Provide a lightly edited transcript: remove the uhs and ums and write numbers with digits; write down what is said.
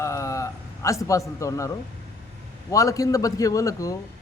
ఆస్తిపాస్తులతో ఉన్నారు. వాళ్ళ కింద బతికే వాళ్ళకు.